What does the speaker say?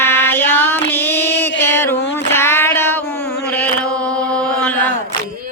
અમી કેરું ઝાડવું રે લોલ.